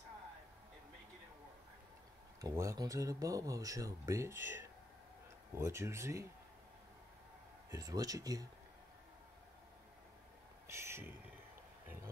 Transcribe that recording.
Welcome to the Bobo Show, bitch. What you see is what you get. Shit.